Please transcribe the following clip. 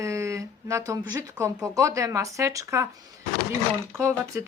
Na tą brzydką pogodę maseczka limonkowa,